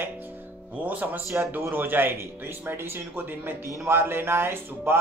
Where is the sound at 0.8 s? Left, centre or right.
Right.